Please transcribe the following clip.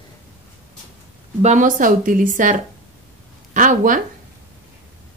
Vamos a utilizar agua.